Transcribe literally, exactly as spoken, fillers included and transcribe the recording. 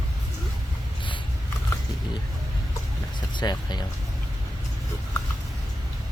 Ih, kena set-set ayo.